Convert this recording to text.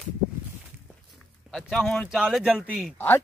اچھا، ہن چل جلدی۔